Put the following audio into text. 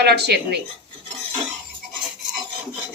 પલટશે જ નહીં.